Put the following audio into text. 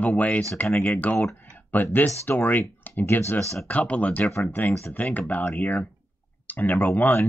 Ways to kind of get gold. But this story gives us a couple of different things to think about here. And number one,